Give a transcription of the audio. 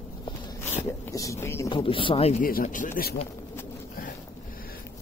Yeah, this has been in probably 5 years actually, this one.